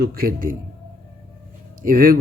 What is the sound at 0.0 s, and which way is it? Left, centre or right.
Speech, right.